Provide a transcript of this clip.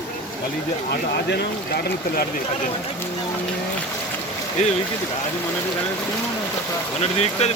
మళ్ళీ ఇది ఆ జనం దాటనిస్తలేదు. అది ఆ జనం ఇది వీకింది. అది మొన్నటి వీక్తుంది.